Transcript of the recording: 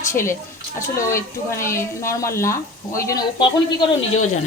ছেলে আসলে ও একটুখানি নর্মাল না, ওই জন্য ও কখন কী করে ও নিজেও জানে।